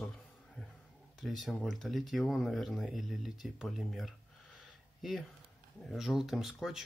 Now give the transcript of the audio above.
3,7 вольта. Литий-ион, наверное, или литий-полимер. И желтым скотчем.